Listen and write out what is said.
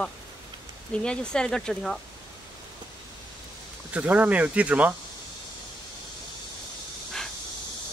里面就塞了个纸条。纸条上面有地址吗？